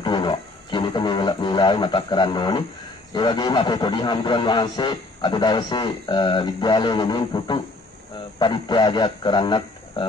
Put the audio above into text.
වෙනවා කියන එක මේ වෙලාවේ මතක් කරන්න ඕනේ. ඒ වගේම අපේ පොඩි හාමුදුරන් වහන්සේ අද දවසේ විද්‍යාලය වෙනුවෙන් පුටු පරිත්‍යාගයක් කරන්නත්.